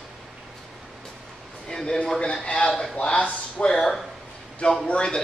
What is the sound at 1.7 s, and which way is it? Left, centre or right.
A man's voice, centre.